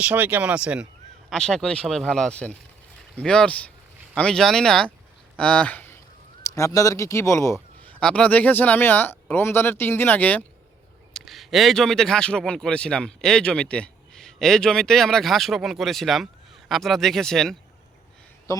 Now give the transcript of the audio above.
সবাই কেমন আছেন? আশা করি সবাই ভালো আছেন। ভিউয়ার্স, আমি জানি না আপনাদেরকে কি বলবো। আপনারা দেখেছেন আমি রমজানের 3 দিন আগে এই জমিতে ঘাস রোপণ করেছিলাম। এই জমিতেই আমরা ঘাস রোপণ করেছিলাম, আপনারা দেখেছেন। তো।